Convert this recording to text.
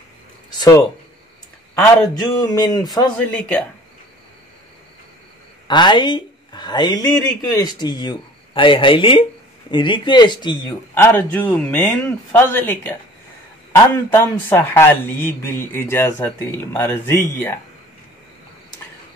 So, arju min fazlika, I highly request you, I highly request you, arju min fazlika an tamsaha li bil ijazatil marziyya.